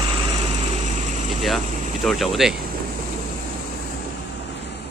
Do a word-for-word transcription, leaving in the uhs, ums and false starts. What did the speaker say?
এতিয়া ভিতৰত যাব দেই।